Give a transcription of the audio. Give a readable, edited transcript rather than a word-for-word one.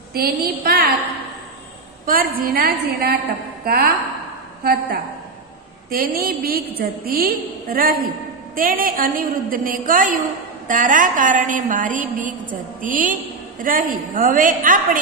તેની પાંખ પર ઝીણા ઝીણા ટપકા હતા. તેની બીક જતી રહી. તેણે અનિરુદ્ધને કહ્યું, તારા કારણે મારી બીક જતી રહી. હવે આપણે